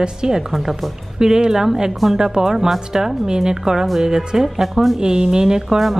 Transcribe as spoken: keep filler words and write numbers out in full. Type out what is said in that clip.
আসছি এক ঘন্টা পর। ফিরে এলাম এক ঘন্টা পর, মাছটা মেরিনেট করা হয়ে গেছে। এখন এই মেরিনেট করা